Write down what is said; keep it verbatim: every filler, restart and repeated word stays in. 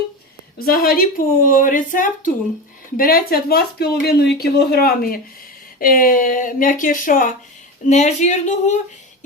Взагалі по рецепту береться два з половиною кілограми е, м'якиша нежирного.